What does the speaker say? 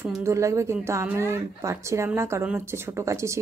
সুন্দর লাগবে, কিন্তু আমি পারছিলাম না, কারণ হচ্ছে ছোটো কাঁচি ছিল।